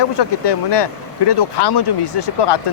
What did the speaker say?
해보셨기 때문에 그래도 감은 좀 있으실 것 같은데.